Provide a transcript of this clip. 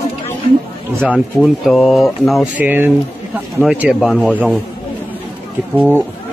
Janpun toh naosen noicheh ban ho jong kipu.